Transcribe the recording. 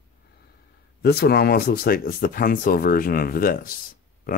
This one almost looks like it's the pencil version of this. But